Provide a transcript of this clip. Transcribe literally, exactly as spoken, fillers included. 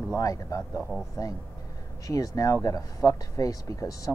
Lied about the whole thing. She has now got a fucked face because